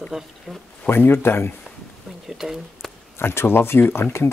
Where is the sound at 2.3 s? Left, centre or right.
Centre.